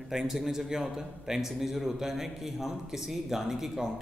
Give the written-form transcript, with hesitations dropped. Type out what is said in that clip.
Time signature क्या होता है? टाइम सिग्नेचर होता है कि हम किसी गाने की काउंटिंग।